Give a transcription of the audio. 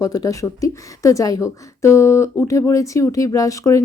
কতটা সত্যি। তো যাই হোক, তো উঠে পড়েছি, উঠেই ব্রাশ করে।